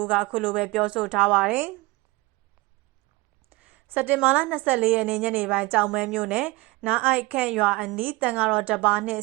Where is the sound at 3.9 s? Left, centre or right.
Right.